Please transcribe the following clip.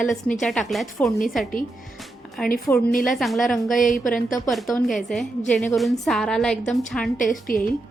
लसणीच्या टाकल्यात फोडणीसाठी आणि फोडणीला चांगला रंग येईपर्यंत परतवून घ्यायचं आहे, जेणेकरून साराला एकदम छान टेस्ट येईल.